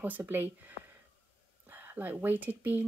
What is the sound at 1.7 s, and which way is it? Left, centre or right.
Speech, right.